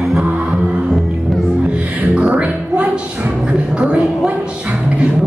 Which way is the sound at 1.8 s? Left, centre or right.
Centre.